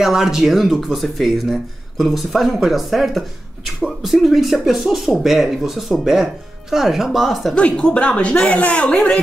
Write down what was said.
Alardeando o que você fez, né? Quando você faz uma coisa certa, tipo, simplesmente se a pessoa souber e você souber, cara, já basta. Não, e cobrar, imagina, aí, Léo, lembra aí.